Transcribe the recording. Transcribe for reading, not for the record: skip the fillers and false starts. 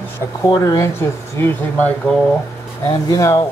A quarter inch is usually my goal. And you know,